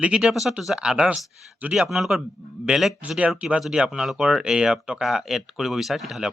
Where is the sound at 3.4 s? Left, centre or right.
Centre.